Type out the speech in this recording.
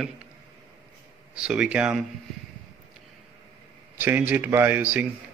So we can change it by using